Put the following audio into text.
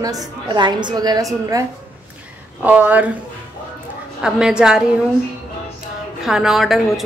Rhymes वगैरह सुन रहा है। और अब मैं जा रही हूँ, खाना ऑर्डर हो चुका।